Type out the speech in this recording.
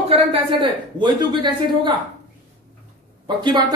Current asset है वही तो क्विक एसेट होगा, पक्की बात।